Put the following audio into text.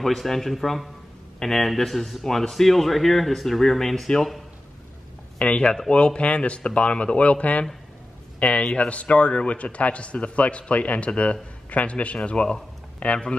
Hoist the engine from. And then this is one of the seals right here. This is the rear main seal. And then you have the oil pan. This is the bottom of the oil pan. And you have a starter which attaches to the Flexplate and to the transmission as well. And then from